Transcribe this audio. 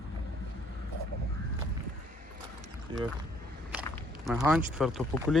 І от Меган четвертого покоління.